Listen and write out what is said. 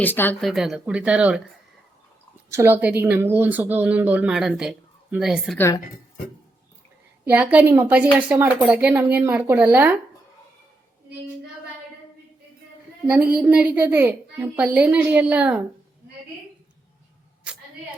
ಇಷ್ಟ ಆಗ್ತೈತೆ ಅದು, ಕುಡಿತಾರ ಅವ್ರು, ಚಲೋ ಆಗ್ತೈತಿ. ಈಗ ನಮಗೂ ಒಂದು ಸ್ವಲ್ಪ ಒಂದೊಂದು ಬೌಲ್ ಮಾಡಂತೆ, ಅಂದ್ರೆ ಹೆಸ್ರು ಕಾಳು. ಯಾಕ ನಿಮ್ಮ ಅಪ್ಪಾಜಿಗೆ ಅಷ್ಟೇ ಮಾಡ್ಕೊಡಕ್ಕೆ, ನಮ್ಗೇನು ಮಾಡ್ಕೊಡಲ್ಲ? ನನಗೆ ಇದು ನಡೀತದೆ, ನಮ್ಮ ಪಲ್ಯ ನಡೆಯಲ್ಲ.